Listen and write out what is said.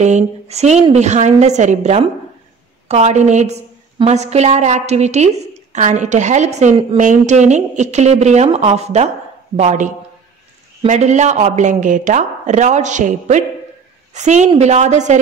Brain seen behind the cerebrum, coordinates muscular activities and it helps in maintaining equilibrium of the body. Medulla oblongata, rod-shaped, seen below the